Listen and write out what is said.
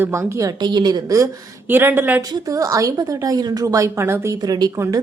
வங்கி அட்டையிலிருந்து 2,58,000 ரூபாய் பணத்தை திருடிக் கொண்டு